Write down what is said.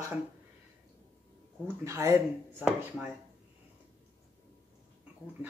Guten halben, sage ich mal. Guten